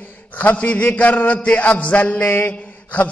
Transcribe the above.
خفی ذکر تے افضل لے۔